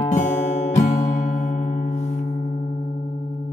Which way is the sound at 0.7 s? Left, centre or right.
Left.